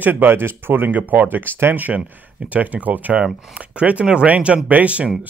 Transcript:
By this pulling apart extension in technical term, creating a range and basin.